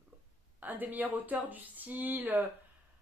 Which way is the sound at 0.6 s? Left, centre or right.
Right.